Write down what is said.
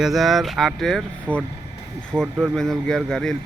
2008-এর 4 door manual gear গাড়ি।